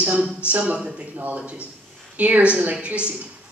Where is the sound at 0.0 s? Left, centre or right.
Right.